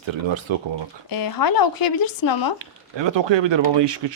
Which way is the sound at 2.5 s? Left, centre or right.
Right.